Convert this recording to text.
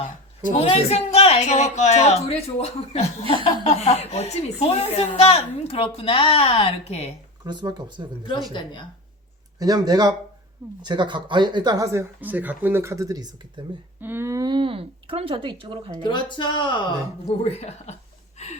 보는 한번 보세요. 순간 알게 될 거예요. 저 둘의 조합을 어쩜 있습니까? 보는 순간 그렇구나 이렇게. 그럴 수밖에 없어요. 근데 사실. 그러니까요. 왜냐면 제가 아니 일단 하세요. 제가 갖고 있는 카드들이 있었기 때문에. 그럼 저도 이쪽으로 갈래요. 그렇죠. 네. 뭐야.